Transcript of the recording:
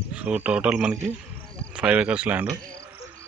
So total మనకి 5 acres land.